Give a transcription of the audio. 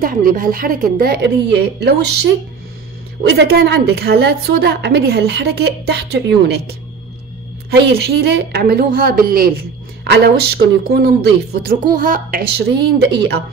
تعملي بهالحركة الدائرية لوشك، وإذا كان عندك هالات سوداء اعملي هالحركة تحت عيونك. هي الحيلة اعملوها بالليل على وشكم يكون نظيف، واتركوها 20 دقيقة.